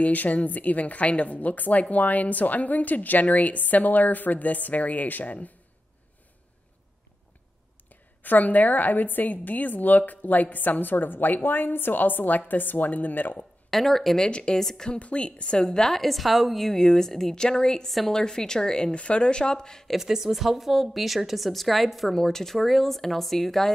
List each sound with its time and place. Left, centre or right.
0.0 s a woman's voice: left
7.9 s a woman's voice: left
13.7 s a woman's voice: centre
14.1 s a woman's voice: left
14.9 s a woman's voice: left
15.9 s a woman's voice: centre
17.8 s a woman's voice: centre
18.1 s a woman's voice: centre
20.1 s a woman's voice: centre
22.1 s a woman's voice: centre